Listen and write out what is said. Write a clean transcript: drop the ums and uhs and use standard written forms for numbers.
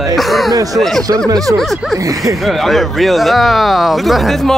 Show this man shorts. Show this man shorts. Bro, I'm a real lifter. Oh, man. Look at what this